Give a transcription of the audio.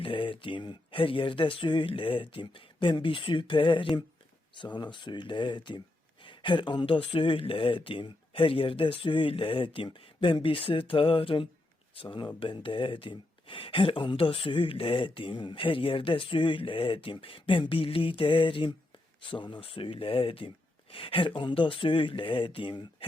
Söyledim, her yerde söyledim, ben bir süperim, sana söyledim. Her anda söyledim, her yerde söyledim, ben bir starım, sana ben dedim. Her anda söyledim, her yerde söyledim, ben bir liderim, sana söyledim. Her anda söyledim.